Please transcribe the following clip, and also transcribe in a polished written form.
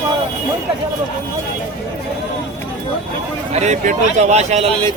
अरे, पेट्रोलचा वास यायला लागलाय.